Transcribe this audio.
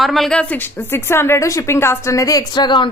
Normal గా 600 shipping cost అనేది ఎక్స్ట్రాగా.